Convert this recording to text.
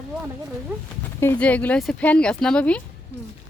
এই যে এগুলো হচ্ছে ফ্যান গাছ না ভাবি?